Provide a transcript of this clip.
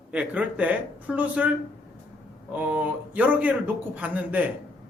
예, 그럴 때 플룻을 여러 개를 놓고 봤는데.